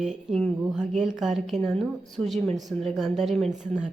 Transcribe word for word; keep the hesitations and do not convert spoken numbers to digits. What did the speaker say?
ಇಂಗು, ಹಾಗೆ ಇಲ್ಲಿ ಖಾರಕ್ಕೆ ನಾನು ಸೂಜಿ ಮೆಣಸು ಅಂದರೆ ಗಾಂಧಾರಿ ಮೆಣಸನ್ನು.